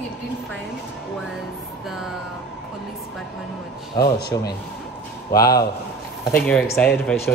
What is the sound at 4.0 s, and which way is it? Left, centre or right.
Speech, left.